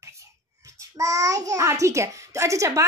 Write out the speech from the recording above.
हाँ ठीक है, तो अच्छा।